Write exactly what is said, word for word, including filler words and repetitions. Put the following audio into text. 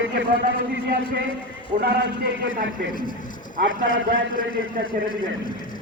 যে প্রধান অতিথি আছে, ওনারা স্টেজে থাকবেন, আপনারা দয়া করে স্টেজটা ছেড়ে দিবেন।